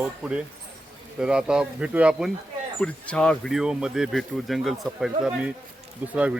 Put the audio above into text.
आहोत पुढे. तर आता भेटूया आपण पुढच्या व्हिडिओमध्ये भेटू. जंगल सफारीचा मी दुसरा व्हिडिओ.